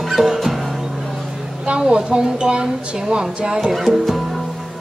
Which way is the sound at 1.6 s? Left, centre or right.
Right.